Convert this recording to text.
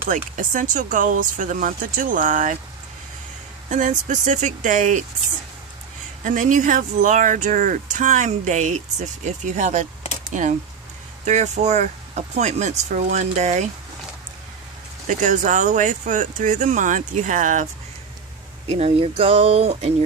Like essential goals for the month of July, and then specific dates, and then you have larger time dates if you have a, 3 or 4 appointments for one day that goes all the way through the month. You have, your goal and your